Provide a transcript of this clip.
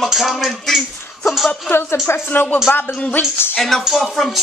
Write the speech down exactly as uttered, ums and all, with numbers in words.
A common thief. From up close and personal with Robin Leach. And I'm far from.